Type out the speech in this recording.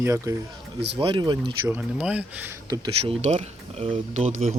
Ніякої зварювань, нічого немає. Тобто, що удар до двигуна.